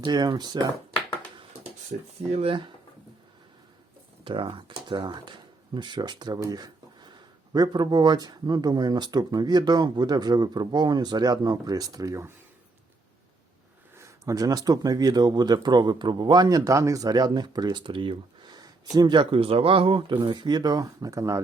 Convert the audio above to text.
Дивимося. Все ціле. Так. Ну що ж, треба їх випробувати. Ну, думаю, наступне відео буде вже випробування зарядного пристрою. Отже, наступне відео буде про випробування даних зарядних пристроїв. Всім дякую за увагу. До нових відео на каналі.